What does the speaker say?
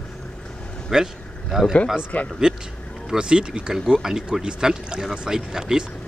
Well, that's the first part of it. Proceed, we can go an equal distance the other side, that is.